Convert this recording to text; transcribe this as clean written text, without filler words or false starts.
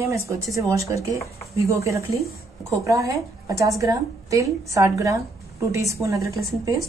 मैं इसको अच्छे से वॉश करके भिगो के रख ली। खोपरा है 50 ग्राम, तिल 60 ग्राम, 2 टीस्पून अदरक लहसुन पेस्ट।